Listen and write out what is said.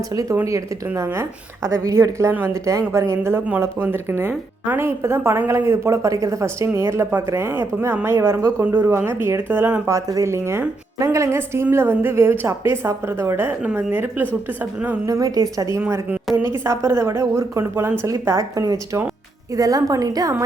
சொல்லி தோண்டி எடுத்துகிட்டு இருந்தாங்க. அதை வீடியோ எடுக்கலான்னு வந்துட்டேன். இங்கே பாருங்கள் எந்த அளவுக்கு முளப்பு வந்திருக்குன்னு. நானே இப்போ தான் பனங்கிழங்கு இது போல் பறிக்கிறத ஃபஸ்ட் டைம் நேரில் பார்க்குறேன். எப்போவுமே அம்மா வரும்போது கொண்டு வருவாங்க. இப்படி எடுத்ததெல்லாம் நான் பார்த்ததே இல்லைங்க. பனங்கிழங்கு ஸ்டீமில் வந்து வேவிச்சு அப்படியே சாப்பிட்றத விட நம்ம நெருப்பில் சுட்டு சாப்பிட்டோம்னா இன்னுமே டேஸ்ட் அதிகமாக இருக்குங்க. இன்றைக்கி சாப்பிட்றத விட ஊருக்கு கொண்டு போகலான்னு சொல்லி பேக் பண்ணி வச்சுட்டோம். இதெல்லாம் பண்ணிவிட்டு அம்மா.